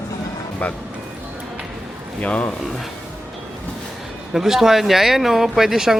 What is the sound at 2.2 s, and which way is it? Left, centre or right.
Speech, left.